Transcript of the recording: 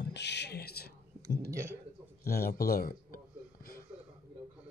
Shit. Yeah. And then I blur it.